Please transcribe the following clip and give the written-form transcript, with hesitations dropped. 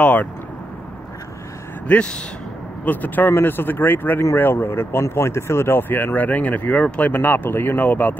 Yard. This was the terminus of the Great Reading Railroad, at one point to Philadelphia and Reading, and if you ever play Monopoly, you know about